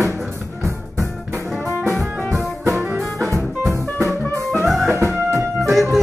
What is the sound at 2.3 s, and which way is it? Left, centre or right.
Music, right.